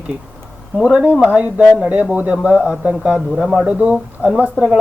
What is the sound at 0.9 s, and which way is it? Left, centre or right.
Speech, right.